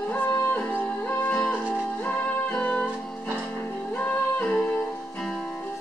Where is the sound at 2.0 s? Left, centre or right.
Centre.